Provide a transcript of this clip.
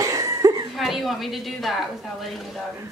How do you want me to do that without letting the dog in?